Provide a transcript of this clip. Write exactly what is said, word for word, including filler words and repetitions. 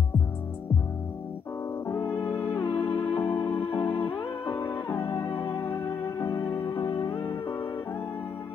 (no speech)